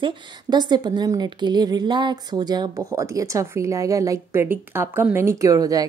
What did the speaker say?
10 से 15 मिनट के लिए रिलैक्स हो जाएगा, बहुत ही अच्छा फील आएगा, लाइक आपका मैनिक्योर हो जाएगा।